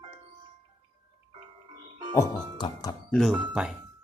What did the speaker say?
โอ้กับลืมไป